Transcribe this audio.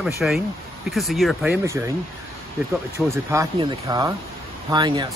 Machine, because it's a European machine, they've got the choice of parking in the car, paying out.